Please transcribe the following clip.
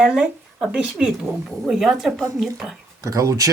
Аби світло було, я це пам'ятаю. Так а лучше.